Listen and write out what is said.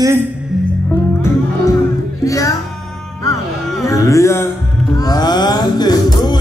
Hallelujah. Hallelujah.